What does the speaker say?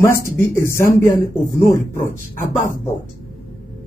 Must be a Zambian of no reproach, above board.